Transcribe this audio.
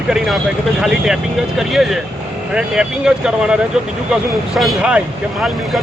કરીને આપે કે ભાઈ, ખાલી ટેપિંગ જ કરીએ છીએ અને ટેપિંગ જ કરવાના રહે. જો બીજું કશું નુકસાન થાય કે માલ મિલકત.